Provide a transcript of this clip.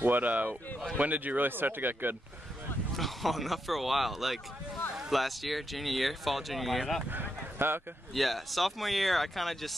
When did you really start to get good? Oh, not for a while. Like last year, junior year, fall junior year. Oh, okay. Yeah, sophomore year, I kind of just